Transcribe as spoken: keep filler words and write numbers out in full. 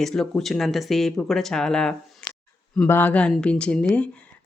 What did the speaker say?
ప్లేస్లో కూర్చున్నంతసేపు కూడా చాలా బాగా అనిపించింది.